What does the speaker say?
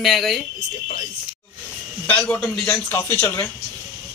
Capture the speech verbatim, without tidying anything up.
में आएगा ये? इसके price bell bottom design काफ़ी चल रहे हैं।